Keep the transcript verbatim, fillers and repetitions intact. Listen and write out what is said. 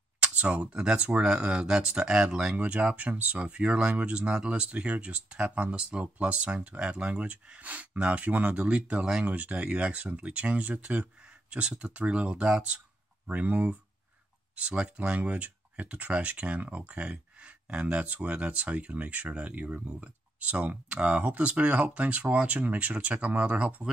So that's where that, uh, that's the add language option. So if your language is not listed here, just tap on this little plus sign to add language. Now, if you wanna delete the language that you accidentally changed it to, just hit the three little dots, remove, select the language, hit the trash can, okay. And that's where that's how you can make sure that you remove it. So I uh, hope this video helped. Thanks for watching. Make sure to check out my other helpful videos.